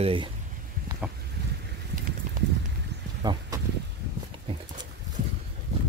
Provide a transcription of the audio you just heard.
Ahí. Vamos. Vamos. Venga.